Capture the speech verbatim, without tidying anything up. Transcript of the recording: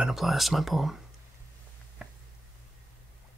And apply this to my palm.